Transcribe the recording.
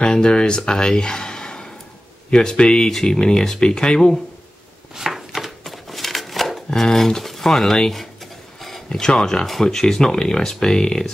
And there is a USB to mini USB cable. And finally, a charger, which is not mini USB, it's